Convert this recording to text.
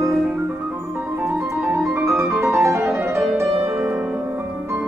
(no speech)